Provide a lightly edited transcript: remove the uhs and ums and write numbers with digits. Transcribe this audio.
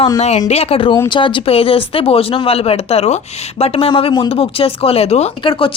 ఉన్నాయండి. అక్కడ room charge pay చేస్తే భోజనం వాళ్ళు పెడతారు. బట్ మేము అవి ముందు బుక్ చేసుకోలేదు. ఇక్కడికి వచ్చి.